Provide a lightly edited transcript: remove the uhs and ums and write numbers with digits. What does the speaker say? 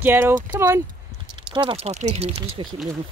Girl, come on. Clever puppy. Right, so just going to keep moving.